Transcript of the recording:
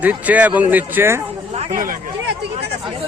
দিচ্ছে এবং নিচ্ছে।